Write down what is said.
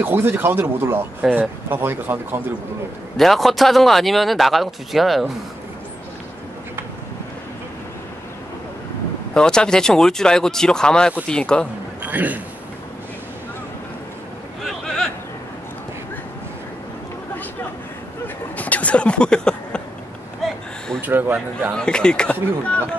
거기서 이제 가운데로 못 올라와. 예. 다 보니까 가운데로 못 올라와. 내가 커트하던 거 아니면은 나가는 거 둘 중에 하나예요. 어차피 대충 올 줄 알고 뒤로 감아갖고 뛰니까. 저 사람 뭐야? 올 줄 알고 왔는데 안 온 거야. 그러니까. 후리홀인가?